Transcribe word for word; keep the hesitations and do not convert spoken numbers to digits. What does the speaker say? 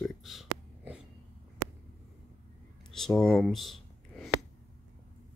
Six. Psalms.